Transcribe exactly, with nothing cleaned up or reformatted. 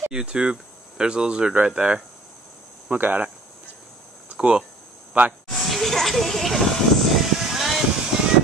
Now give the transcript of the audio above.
YouTube, there's a lizard right there. Look at it. It's cool. Bye.